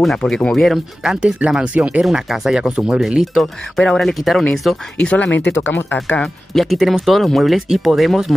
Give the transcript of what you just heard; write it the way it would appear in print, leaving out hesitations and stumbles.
Una, porque como vieron, antes la mansión era una casa ya con sus muebles listos, pero ahora le quitaron eso y solamente tocamos acá y aquí tenemos todos los muebles y podemos